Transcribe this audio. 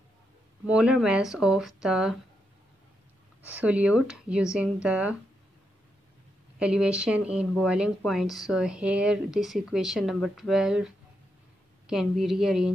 Molar mass of the solute using the elevation in boiling point. So here this equation number 12 can be rearranged.